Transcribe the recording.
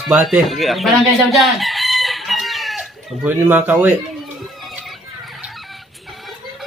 Bate. Barangay daw dyan. Mabuhay ni mga kauwi.